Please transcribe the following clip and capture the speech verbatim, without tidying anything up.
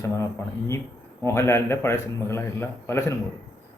ശതമാനം ഉറപ്പാണ്. ഇനിയും മോഹൻലാലിന്റെ പഴയ സിനിമകളായിട്ടുള്ള പല സിനിമകളും.